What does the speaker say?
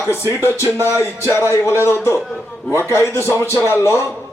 Seat వచ్చిందా, ఇచ్చారా, ఇవ్వలేదో వద్దు. ఒక 5 సంవత్సరాల్లో.